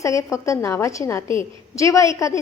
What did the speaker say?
सगळे फक्त नावाचे नाते. जेव्हा एखादे.